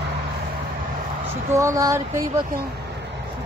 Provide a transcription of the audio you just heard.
Şu doğal harikayı bakın. Şu